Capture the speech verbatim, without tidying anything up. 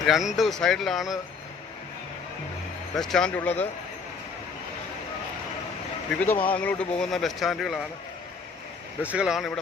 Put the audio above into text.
രണ്ട് സൈഡിലാണ് ബസ് സ്റ്റാൻഡുള്ളത്. വിവിധ ഭാഗങ്ങളിലോട്ട് പോകുന്ന ബസ് സ്റ്റാൻഡുകളാണ്, ബസ്സുകളാണ് ഇവിടെ.